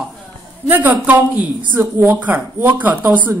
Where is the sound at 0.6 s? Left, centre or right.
Right.